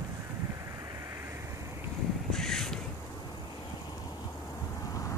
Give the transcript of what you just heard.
(no speech)